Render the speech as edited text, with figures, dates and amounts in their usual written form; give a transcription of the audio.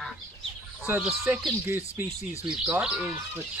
So the second goose species we've got is the